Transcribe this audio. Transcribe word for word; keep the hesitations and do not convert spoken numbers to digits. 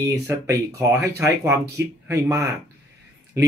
สติขอให้ใช้ความคิดให้มาก